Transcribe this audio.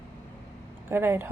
ก็ได้